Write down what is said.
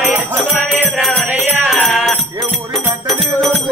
ఏ ఊరి కంటే.